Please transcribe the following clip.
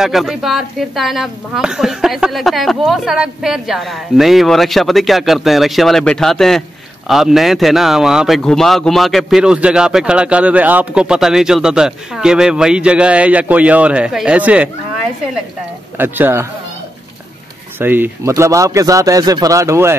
दूसरी बार फिरता है ना, हमको ऐसा लगता है वो सड़क फिर जा रहा है। नहीं, वो रिक्शा पता क्या करते हैं, रिक्शे वाले बैठाते हैं, आप नए थे ना वहाँ पे, घुमा घुमा के फिर उस जगह पे खड़ा कर देते, आपको पता नहीं चलता था कि वे वही जगह है या कोई और है। ऐसे? हाँ, ऐसे लगता है। अच्छा सही, मतलब आपके साथ ऐसे फ्रॉड हुआ है।